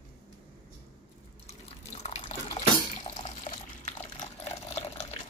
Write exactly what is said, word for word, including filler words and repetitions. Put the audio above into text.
(no speech)